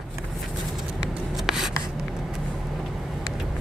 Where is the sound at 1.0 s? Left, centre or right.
Centre.